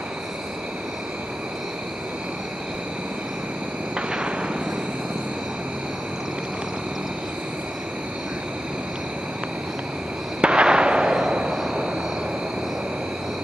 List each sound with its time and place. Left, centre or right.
3.9 s vehicle: right
10.4 s fireworks: right
11.5 s vehicle: centre